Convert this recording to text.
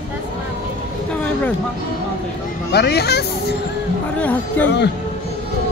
Tama, Brad. Parehas. Parehas kay.